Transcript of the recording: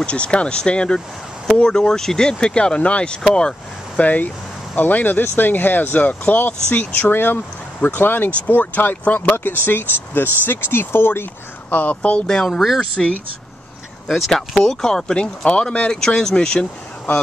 Which is kind of standard. Four-door. She did pick out a nice car, Faye. Elena, this thing has a cloth seat trim, reclining sport type front bucket seats, the 60/40 fold down rear seats. It's got full carpeting, automatic transmission.